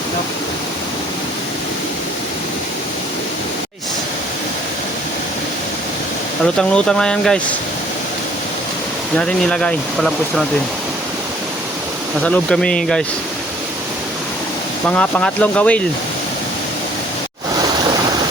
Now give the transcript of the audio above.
Guys. Lutang-lutang na yan, guys. Hindi natin nilagay. Palang pwesto natin. Nasa loob kami, guys. Mga pangatlong kawil.